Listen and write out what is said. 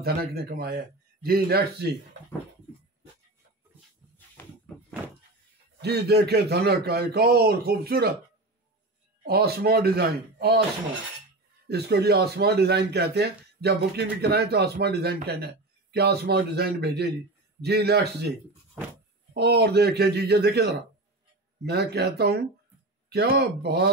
धनक ने कमाया है जी। नेक्स्ट जी। जी देखे धनक का एक और खूबसूरत आसमां डिज़ाइन, आसमां, इसको जी आसमां डिज़ाइन कहते हैं। जब बुकिंग भी कराएं तो आसमां डिज़ाइन कहना है कि आसमां डिज़ाइन भेजे जी। जी नेक्स्ट जी। और देखें जी, ये देखें ज़रा, मैं कहता हूँ क्या बात।